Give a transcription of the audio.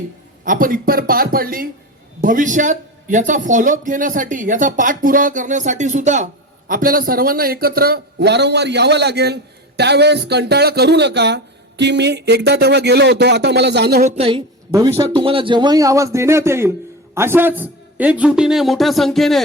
आपण इथपर पार पडली. भविष्यात याचा फॉलोअप घेण्यासाठी, याचा पाठपुरावा करण्यासाठी सुद्धा आपल्याला सर्वांना एकत्र वारंवार यावं लागेल. त्यावेळेस कंटाळा करू नका की मी एकदा तेव्हा गेलो होतो, आता मला जाणं होत नाही. भविष्यात तुम्हाला जेव्हाही आवाज देण्यात येईल, अशाच एकजुटीने मोठ्या संख्येने.